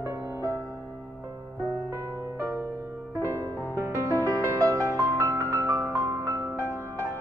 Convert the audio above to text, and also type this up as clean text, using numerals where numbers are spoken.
(no speech)